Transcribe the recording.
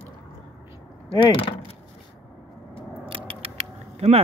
Hey. Come on.